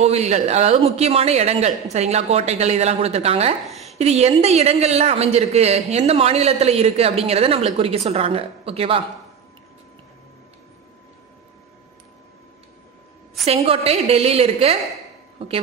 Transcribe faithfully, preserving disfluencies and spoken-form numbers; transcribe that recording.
கோவில்கள், அதாவது முக்கியமான இடங்கள், சரிங்களா? கோட்டைகள் இதெல்லாம் கொடுத்துருக்காங்க. இது எந்த இடங்கள்ல அமைஞ்சிருக்கு, எந்த மாநிலத்துல இருக்கு அப்படிங்கிறத நம்மளுக்கு குறிக்க சொல்றாங்க. ஓகேவா? செங்கோட்டை டெல்லியில இருக்கு. ஓகே.